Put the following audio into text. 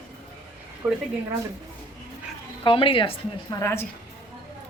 కొడితే గింగరాలు కామెడీ చేస్తుంది మా రాజీ.